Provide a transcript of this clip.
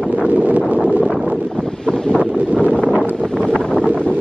(no speech)